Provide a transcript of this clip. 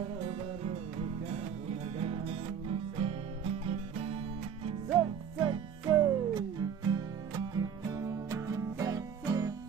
Say, say, say.